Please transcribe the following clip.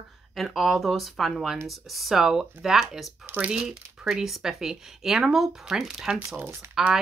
and all those fun ones. So that is pretty, pretty spiffy. Animal print pencils.